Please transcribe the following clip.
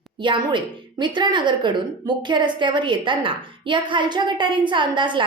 यामुळे मित्रनगरकडून मुख्य रस्त्यावर येताना या खालच्या गटारींचा अंदाज.